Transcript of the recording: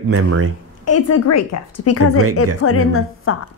Memory. It's a great gift because it put in the thought.